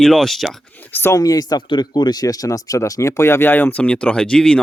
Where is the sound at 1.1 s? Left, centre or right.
Left.